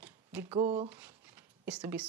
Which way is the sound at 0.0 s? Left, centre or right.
Centre.